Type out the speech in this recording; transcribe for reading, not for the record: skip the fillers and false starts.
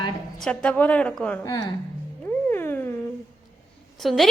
ചത്ത പോലെ കിടക്കുവാണ്. സുന്ദരി.